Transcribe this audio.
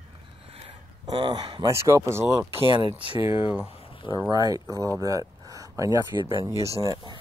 My scope is a little canted to the right a little bit. My nephew had been using it.